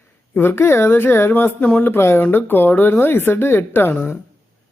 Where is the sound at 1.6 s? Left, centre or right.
Centre.